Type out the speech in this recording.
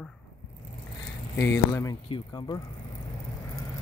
A lemon cucumber.